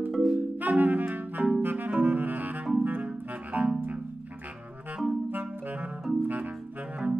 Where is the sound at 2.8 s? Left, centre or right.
Right.